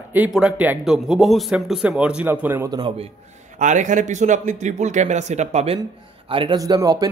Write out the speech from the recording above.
এই প্রোডাক্টটি একদম হুবহু same to same original ফোনের মতন হবে। আর এখানে পিছনে আপনি triple camera set পাবেন। আর এটা যদি আমি ওপেন